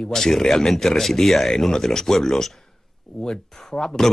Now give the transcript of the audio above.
Si realmente residía en uno de los pueblos,